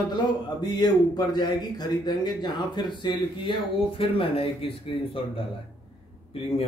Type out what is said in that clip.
मतलब अभी ये ऊपर जाएगी, खरीदेंगे, जहां फिर सेल की है वो फिर मैंने एक स्क्रीनशॉट डाला है प्रीमियम।